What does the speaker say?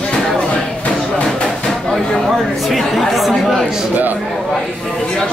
Sweet, thank you so much. No doubt.